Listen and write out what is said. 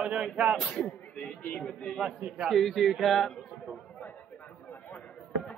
How are we doing, Cap? The E with the Bless you, Cap. Excuse you, Cap.